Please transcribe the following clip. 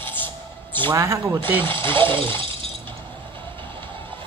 Wow, hãng có một tên. Ok.